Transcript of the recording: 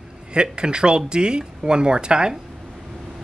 Hit Control D one more time.